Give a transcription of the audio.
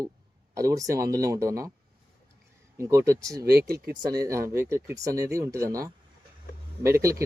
అది కూడా సేమ్ అందులోనే ఉంటుందన్న. ఇంకోటి వచ్చి వెహికల్ కిట్స్ అనేది ఉంటుందన్న. Medical kit.